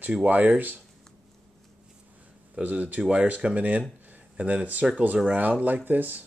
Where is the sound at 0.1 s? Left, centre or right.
Right.